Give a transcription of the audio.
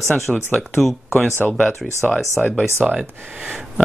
Essentially, it's like two coin cell battery size side by side.